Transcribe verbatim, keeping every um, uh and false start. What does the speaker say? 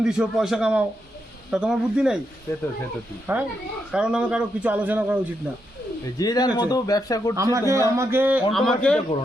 দিছো, পয়সা কামাও, তা তোমার বুদ্ধি নেই? সে তো সে তো ঠিক। হ্যাঁ, কারণ আমার কারো কিছু আলোচনা করা উচিত না। যে যার মতো ব্যবসা করছে, আমাকে- তোমরা আমাকে- আমাকে controversy করো।